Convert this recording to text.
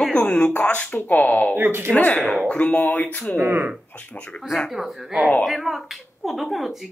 よく昔とか、いや聞きましたよ。ね、車いつも走ってましたけどね。走ってますよね。で、まあ結構どこの地